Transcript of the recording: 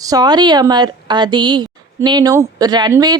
Sorry Amar, అది నేను రణ్వీర్.